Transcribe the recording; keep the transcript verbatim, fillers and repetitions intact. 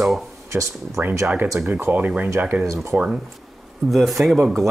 Just rain jackets, a good quality rain jacket is important. The thing about gloves